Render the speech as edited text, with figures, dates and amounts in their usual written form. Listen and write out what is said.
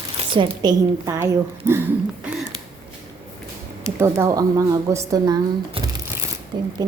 Swertehin tayo. Ito daw ang mga gusto ng, ito yung